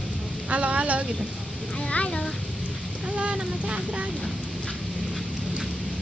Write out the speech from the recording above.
Halo, halo gitu. Halo, halo. Halo, nama saya Azra gitu.